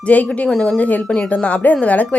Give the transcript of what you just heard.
ஜெய்குட்டியும் கொஞ்சம் கொஞ்சம் ஹெல்ப் பண்ணிட்டு இருந்தான். அப்படியே அந்த விளக்கு.